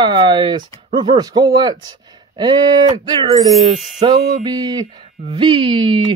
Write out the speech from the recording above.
Guys, Reverse Golett, and there it is, Celebi V.